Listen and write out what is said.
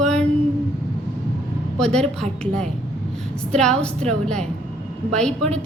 पण पदर फाटलाय, स्त्राव स्त्रवलाय, बाईपण.